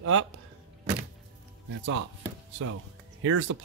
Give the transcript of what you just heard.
Up, that's off. So here's the